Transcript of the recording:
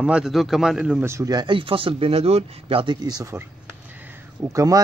هدول كمان لهم مسؤول، يعني اي فصل بين هدول بيعطيك E صفر. وكمان.